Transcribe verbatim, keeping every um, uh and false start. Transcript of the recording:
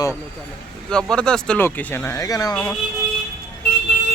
जबरदस्त लोकेशन आहे का ना मामा?